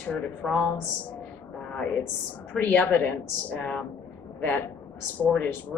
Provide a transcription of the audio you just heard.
Tour de France. It's pretty evident that sport is